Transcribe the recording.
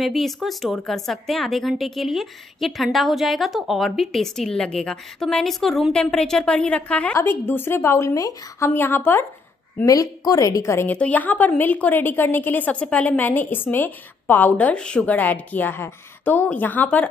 में भी इसको स्टोर कर सकते हैं आधे घंटे के लिए। ये ठंडा हो जाएगा तो और भी टेस्टी लगेगा। तो मैंने इसको रूम टेम्परेचर पर ही रखा है। अब एक दूसरे बाउल में हम यहाँ पर मिल्क को रेडी करेंगे। तो यहाँ पर मिल्क को रेडी करने के लिए सबसे पहले मैंने इसमें powder sugar add किया है। तो यहाँ पर